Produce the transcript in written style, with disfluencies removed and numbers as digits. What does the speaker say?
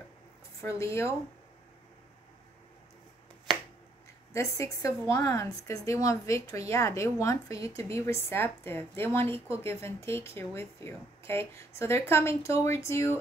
For Leo, the Six of Wands, because they want victory. Yeah, they want for you to be receptive. They want equal give and take here with you, okay? So they're coming towards you.